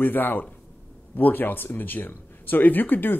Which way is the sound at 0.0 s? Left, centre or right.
Left.